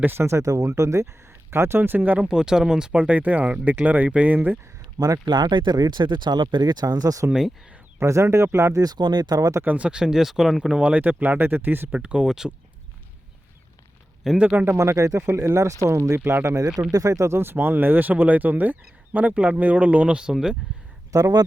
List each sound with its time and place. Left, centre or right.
0.0 s speech: right
2.1 s speech: centre
3.0 s speech: right
4.9 s speech: right
7.9 s speech: right
8.8 s speech: right
9.6 s speech: centre
11.9 s speech: centre
14.3 s speech: right
14.7 s speech: right
15.3 s speech: right; by 20.6 s centre
21.1 s speech: right